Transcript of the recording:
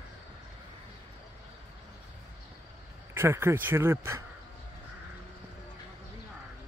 Čekajući lip.